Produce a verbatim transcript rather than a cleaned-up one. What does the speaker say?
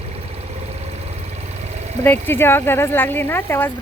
ब्रेकची जेव्हा गरज लागली ना तेव्हाच.